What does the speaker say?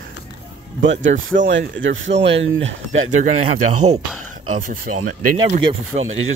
But they're feeling that they're going to have to hope of fulfillment. They never get fulfillment. They just